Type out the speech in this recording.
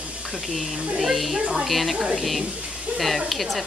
Cooking, the organic cooking. The kids have